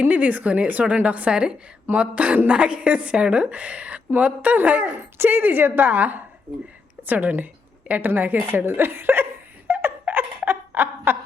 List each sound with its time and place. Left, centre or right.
0.0 s a woman's voice: right
5.1 s a woman's voice: right
8.1 s a woman's voice: right
9.6 s laughter: right